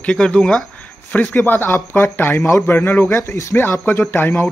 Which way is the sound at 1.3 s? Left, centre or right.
Left.